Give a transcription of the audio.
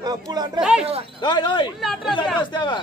Full address தேவை. டேய் டேய், ஃபுல் அட்ரஸ் தேவை.